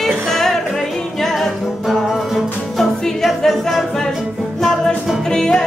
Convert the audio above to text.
Rainha do Prado, sou filha das ervas, nada me queria.